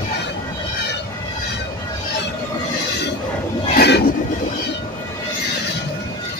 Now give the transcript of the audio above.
(no speech)